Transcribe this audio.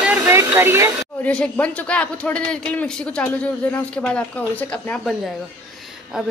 देर wait करिए, Oreo shake बन चुका है। आपको थोड़ी देर के लिए मिक्सी को चालू छोड़ देना, उसके बाद आपका ओरियो शेक अपने आप बन जाएगा। अब।